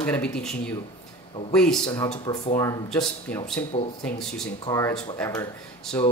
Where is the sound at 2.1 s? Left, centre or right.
Left.